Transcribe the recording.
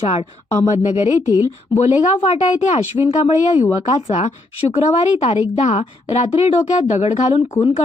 अहमदनगर येथील बोलेगाव फाटा येथे अश्विन कांबळे या युवकाचा शुक्रवारी तारीख 10 रात्री डोक्यात दगड घालून खून.